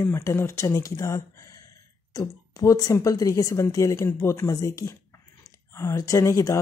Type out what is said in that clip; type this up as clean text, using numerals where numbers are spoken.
Mutton और चने की दाल। तो बहुत सिंपल तरीके से बनती है लेकिन बहुत मज़े की। और चने की दाल।